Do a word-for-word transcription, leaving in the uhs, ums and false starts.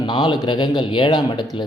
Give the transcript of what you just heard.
நாலு கிரகங்கள் ஏழாம் இடத்துல.